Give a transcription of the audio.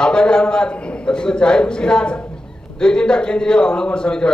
पाइरहनु भएको छ, कतिको चाहे खुसी रहेछ। दुई तिनवटा केन्द्रीय अनुगमन समिति।